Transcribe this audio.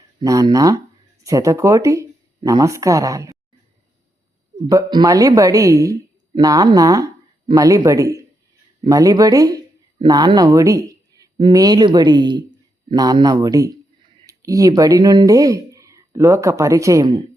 నాన్న శతకోటి నమస్కారాలు. మలిబడి నాన్న మలిబడి, మలిబడి నాన్న ఒడి, మేలుబడి నాన్న ఒడి. ఈ బడి నుండే లోక పరిచయము.